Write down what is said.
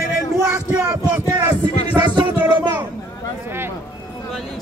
Les Noirs qui ont apporté la civilisation dans le monde.